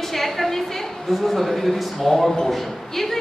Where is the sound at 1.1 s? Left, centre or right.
Centre.